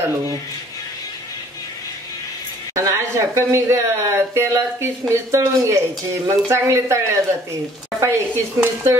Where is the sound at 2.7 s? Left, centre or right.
Right.